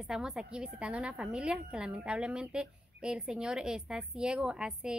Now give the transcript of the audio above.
Estamos aquí visitando una familia que lamentablemente el señor está ciego hace